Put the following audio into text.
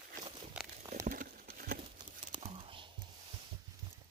โอ้ย